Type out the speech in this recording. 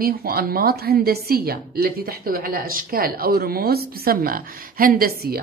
أنماط هندسية التي تحتوي على أشكال أو رموز تسمى هندسية.